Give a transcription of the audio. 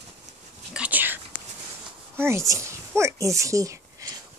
Gotcha. Where is he? Where is he?